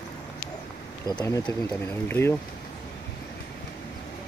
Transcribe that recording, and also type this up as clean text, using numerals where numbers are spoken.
Totalmente contaminado el río.